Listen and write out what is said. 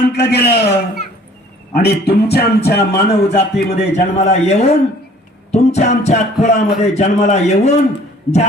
म्हटलं गेलं. आणि तुमच्या आमच्या मानव जातीमध्ये जन्माला येऊन, तुमच्या आमच्या कुळामध्ये जन्माला येऊन ज्या